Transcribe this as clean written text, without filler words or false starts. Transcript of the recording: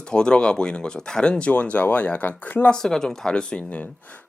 더 들어가 보이는 거죠. 다른 지원자와 약간 클래스가 좀 다를 수 있는.